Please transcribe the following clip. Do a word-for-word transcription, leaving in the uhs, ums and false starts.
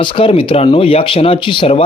नमस्कार मित्रांनो, या क्षणाची सर्वात.